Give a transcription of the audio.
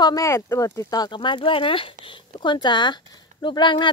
พ่อแม่โปรดติดต่อกลับมาด้วยนะ ทุกคนจ๋า รูปร่างหน้า